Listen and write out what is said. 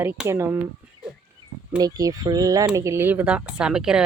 பறிக்கணும். இன்றைக்கி ஃபுல்லாக இன்றைக்கி லீவு தான். சமைக்கிற.